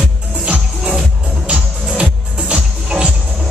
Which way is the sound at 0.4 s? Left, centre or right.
Centre.